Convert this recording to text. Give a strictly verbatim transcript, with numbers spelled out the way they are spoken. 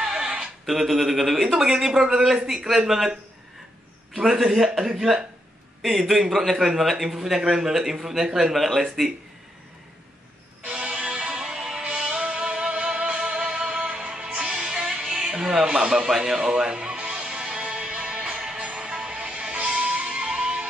Tunggu, tunggu, tunggu, tunggu. Itu bagian improv dari Lesti keren banget. Gimana tadi ya? Aduh gila. Ih, itu improvnya keren banget, improvnya keren banget, improvnya keren banget Lesti. Ah, mak bapaknya Owan.